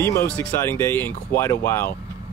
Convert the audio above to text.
The most exciting day in quite a while.